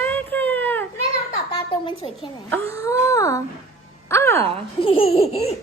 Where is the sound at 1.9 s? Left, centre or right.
Centre.